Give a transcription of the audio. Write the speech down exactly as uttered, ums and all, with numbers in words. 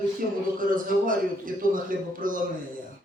Тему только разговаривают, и то на хлебопреломление.